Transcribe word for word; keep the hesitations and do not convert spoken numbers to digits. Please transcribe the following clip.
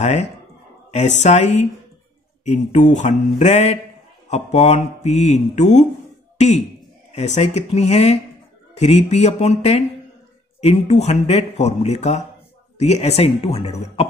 है S I into hundred upon P into T. S I कितनी है three P upon ten into hundred फॉर्मूले का, तो ये S I into hundred हो गया।